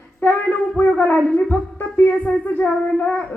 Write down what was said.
त्यावेळेला उपयोगाला आली. मी फक्त PSIचं ज्या वेळेला.